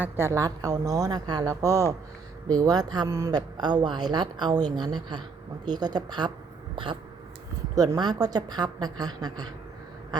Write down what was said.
จะรัดเอาเนาะนะคะ แล้วก็หรือว่าทำแบบเอาหวายรัดเอาอย่างนั้นนะคะ บางทีก็จะพับ ส่วนมากก็จะพับนะคะ